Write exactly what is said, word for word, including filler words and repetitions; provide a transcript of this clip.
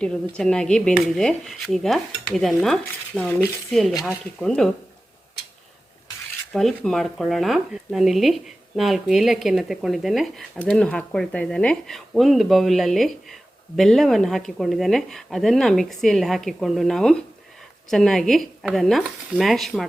ಇರೋದು ಚೆನ್ನಾಗಿ ಬೆಂದಿದೆ. ಈಗ ಇದನ್ನು ನಾವು ಮಿಕ್ಸಿಯಲ್ಲಿ ಹಾಕಿಕೊಂಡು ಪಲ್ಪ್ ಮಾಡ್ಕೊಳ್ಳೋಣ. ನಾನಿಲ್ಲಿ ನಾಲ್ಕು ಏಲಕ್ಕಿಯನ್ನು ತಗೊಂಡಿದ್ದೇನೆ, ಅದನ್ನು ಹಾಕ್ಕೊಳ್ತಾ ಇದ್ದೇನೆ. ಒಂದು ಬೌಲಲ್ಲಿ ಬೆಲ್ಲವನ್ನು ಹಾಕಿಕೊಂಡಿದ್ದೇನೆ, ಅದನ್ನು ಮಿಕ್ಸಿಯಲ್ಲಿ ಹಾಕಿಕೊಂಡು ನಾವು ಚೆನ್ನಾಗಿ ಅದನ್ನು ಮ್ಯಾಶ್.